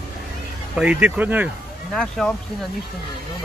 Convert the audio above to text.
Pa idi kod njega. Naša opština ništa nije, nula.